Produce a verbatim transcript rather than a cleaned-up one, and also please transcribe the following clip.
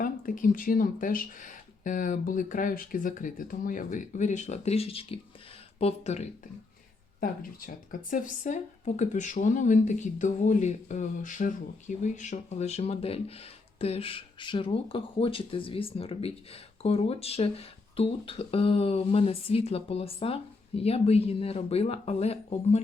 Там таким чином теж були краюшки закриті, тому я вирішила трішечки повторити. Так, дівчатка, це все по капюшону. Він такий доволі широкий вийшов, але ж і модель теж широка. Хочете, звісно, робіть коротше. Тут е, в мене світла полоса, я би її не робила, але обмалювала.